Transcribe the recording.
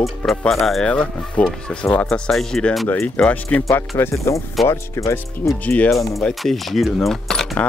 Pra parar ela. Mas, pô, se essa lata sai girando aí, eu acho que o impacto vai ser tão forte que vai explodir ela, não vai ter giro, não. Ah,